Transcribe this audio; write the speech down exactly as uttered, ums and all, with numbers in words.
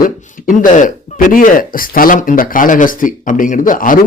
இந்த பெரிய ஸ்தலம் இந்த காளகஸ்தி அப்படிங்கிறது. அறுபது.